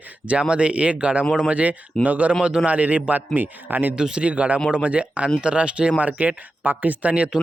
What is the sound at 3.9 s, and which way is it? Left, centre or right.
Speech, right.